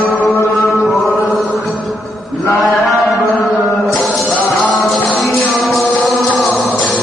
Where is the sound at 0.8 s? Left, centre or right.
Centre.